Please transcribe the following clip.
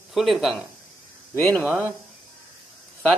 சொல்லியிருக்காங்க. வேணுமா?